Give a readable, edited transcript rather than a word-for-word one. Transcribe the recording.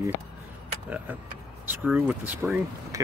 screw with the spring. Okay.